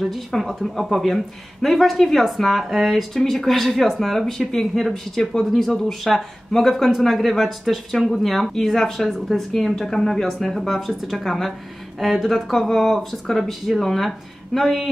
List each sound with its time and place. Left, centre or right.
0.0 s speech: centre